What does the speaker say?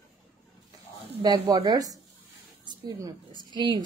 Back borders, speed में sleeves.